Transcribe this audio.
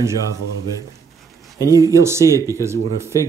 Off a little bit. And you'll see it because when a fig